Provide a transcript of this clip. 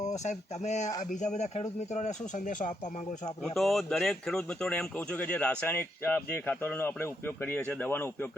સાહેબ, તમે આ બીજા બધા ખેડૂત મિત્રોને શું સંદેશો આપવા માંગો છો? હું તો દરેક ખેડૂત મિત્રોને એમ કહું છું કે જે રાસાયણિક જે ખાતરોનો આપણે ઉપયોગ કરીએ છીએ, દવાનો ઉપયોગ.